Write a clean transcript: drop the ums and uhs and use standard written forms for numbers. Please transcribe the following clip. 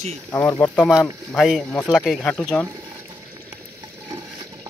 ଆମର୍ ବର୍ତ୍ତମାନ ଭାଇ ମସଲାକେ ଘାଣ୍ଟୁଛନ୍।